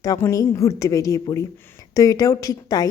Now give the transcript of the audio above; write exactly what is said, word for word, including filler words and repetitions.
তখনই ঘুরতে বেরিয়ে পড়ি। তো এটাও ঠিক তাই।